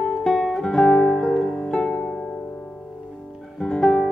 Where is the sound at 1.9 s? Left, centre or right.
Left.